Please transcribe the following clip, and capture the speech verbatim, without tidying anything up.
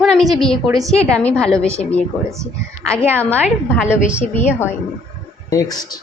এখন আমি যে বিয়ে করেছি, এটা আমি ভালোবেসে বিয়ে করেছি। আগে আমার ভালোবেসে বিয়ে হয়নি। নেক্সট।